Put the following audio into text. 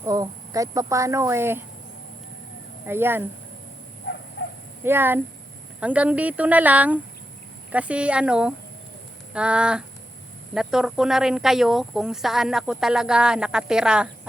Oh, kahit papano eh. Ayan. Ayan. Hanggang dito na lang. Kasi ano, na-tour ko na rin kayo kung saan ako talaga nakatira.